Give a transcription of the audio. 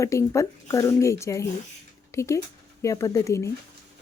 Cutting पण करून घ्यायची आहे. ठीक आहे, या पद्धतीने.